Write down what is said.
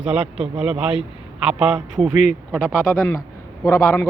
লাগতো, বলে ভাই আপা ফুফি কটা পাতা দেন না, ওরা বারণ।